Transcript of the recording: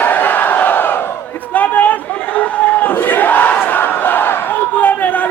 ইসলামের শত্রুরা। আল কোরআনের।